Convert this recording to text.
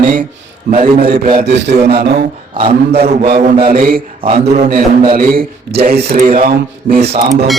మరీ మరీ ప్రార్థిస్తూ ఉన్నాను. అందరూ బాగుండాలి, అందులో నేను ఉండాలి. జై శ్రీరామ్. మీ సాంబ.